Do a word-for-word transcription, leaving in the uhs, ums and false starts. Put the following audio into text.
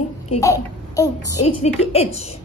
K H. H লিখি, H.